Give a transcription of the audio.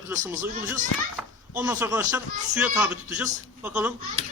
Plus'ımızı uygulayacağız. Ondan sonra arkadaşlar suya tabi tutacağız. Bakalım.